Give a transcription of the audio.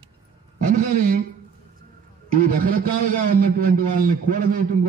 అందుకని ఈ రకరకాలుగా ఉన్నటువంటి వాళ్ళని కూడదీయటం.